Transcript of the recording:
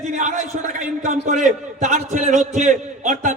যিনি 250 টাকা ইনকাম করে তার ছেলের হচ্ছে, অর্থাৎ।